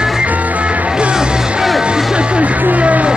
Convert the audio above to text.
Hey,